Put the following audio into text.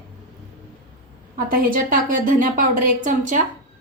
आता ह्याच्यात टाकूया धन्या पावडर 1 चमचा.